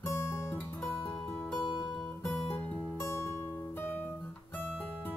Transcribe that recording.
(no speech)